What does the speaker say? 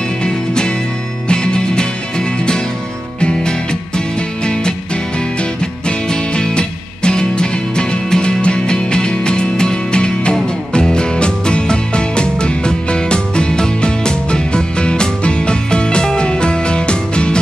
(no speech)